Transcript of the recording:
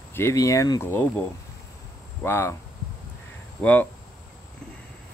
JVM Global. Wow. Well,